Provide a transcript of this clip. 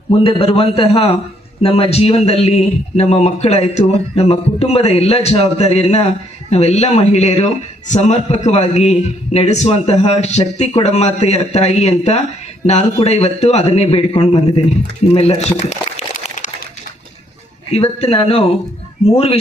ಮುಂದೆ ಬರುವಂತಹ ನಮ್ಮ ಜೀವನದಲ್ಲಿ ನಮ್ಮ ಮಕ್ಕಳಾಯಿತು, ನಮ್ಮ ಕುಟುಂಬದ ಎಲ್ಲ ಜವಾಬ್ದಾರಿಯನ್ನು ನಾವೆಲ್ಲ ಮಹಿಳೆಯರು ಸಮರ್ಪಕವಾಗಿ ನಡೆಸುವಂತಹ ಶಕ್ತಿ ಕೊಡಮ್ಮ ತಾಯಿ ಅಂತ ನಾನು ಕೂಡ ಇವತ್ತು ಅದನ್ನೇ ಬೇಡ್ಕೊಂಡು ಬಂದಿದ್ದೀನಿ ನಿಮ್ಮೆಲ್ಲರ ಜೊತೆ. ಇವತ್ತು ನಾನು ಮೂರು.